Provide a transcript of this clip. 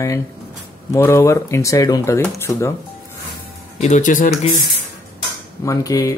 And more over inside ఉంటుంది, చూద్దాం. ఇది వచ్చేసరికి మనకి.